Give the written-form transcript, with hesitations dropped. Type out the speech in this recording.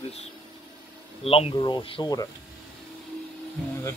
Is longer or shorter. They've